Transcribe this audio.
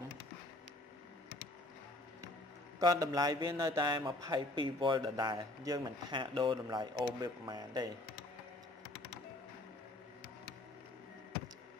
ក៏តម្លៃវានៅតែ22វ៉ុលដដែលយើងមិនថាដូរតម្លៃអូមវាប្រមាណទេ។